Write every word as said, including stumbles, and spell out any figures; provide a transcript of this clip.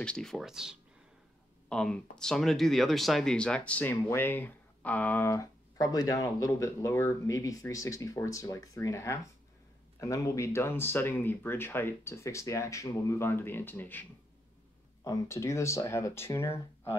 sixty-fourths. Um, so I'm gonna do the other side the exact same way, uh, probably down a little bit lower, maybe three sixty-fourths or like three and a half. And then we'll be done setting the bridge height to fix the action. We'll move on to the intonation. Um, to do this, I have a tuner. Uh,